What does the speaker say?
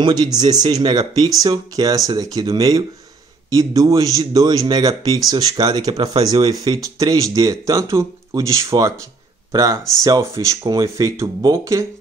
Uma de 16 megapixels, que é essa daqui do meio, e duas de 2 megapixels cada, que é para fazer o efeito 3D, tanto o desfoque para selfies com o efeito bokeh,